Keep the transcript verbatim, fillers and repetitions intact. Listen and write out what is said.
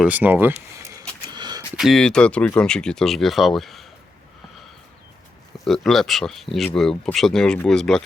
Jest nowy. I te trójkąciki też wjechały. Y, Lepsze niż były. Poprzednie już były z Black.